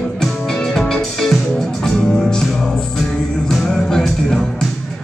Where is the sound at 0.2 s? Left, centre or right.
Centre.